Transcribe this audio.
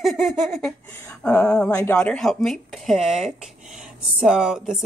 My daughter helped me pick. So this